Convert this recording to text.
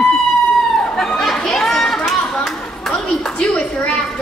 The kid's a problem. What do we do with her after?